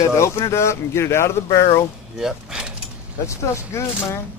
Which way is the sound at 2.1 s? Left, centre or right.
Centre.